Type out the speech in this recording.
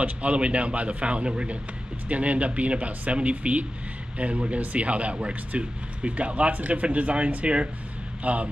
All the way down by the fountain, and it's gonna end up being about 70 feet, and we're gonna see how that works too. We've got lots of different designs here.